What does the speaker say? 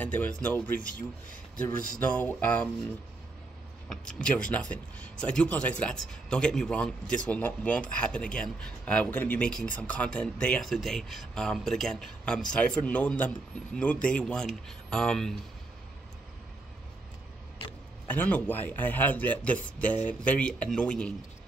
There was no review. There was nothing. So I do apologize for that. Don't get me wrong. This won't happen again. We're gonna be making some content day after day. But again, I'm sorry for no day one. I don't know why I have the very annoying.